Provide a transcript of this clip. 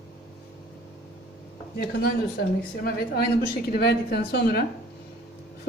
Yakından göstermek istiyorum. Evet, aynı bu şekilde verdikten sonra.